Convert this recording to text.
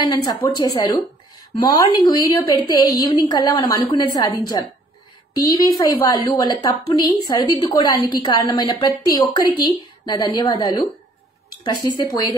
నన్ను సపోర్ట్ చేశారు. Morning video పెడితే ఈవినింగ్ కల్లా మనం అనుకున్నది సాధించాం. TV5 వాళ్ళు వాళ్ళ తప్పుని సరిదిద్దుకోవడానికి కారణమైన ప్రతి ఒక్కరికి నా ధన్యవాదాలు. ప్రశ్నిస్తే పోయేది.